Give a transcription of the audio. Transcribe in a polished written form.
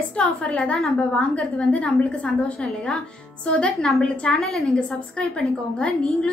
Best ஆஃபரில் தான் நம்ம வாங்குறது வந்து நம்மளுக்கு சந்தோஷம் இல்லையா? ஸோ that நம்மள சேனலை நீங்கள் சப்ஸ்கிரைப் பண்ணிக்கோங்க. நீங்களும்.